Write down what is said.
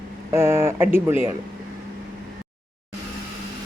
അടിപൊളിയാണ്.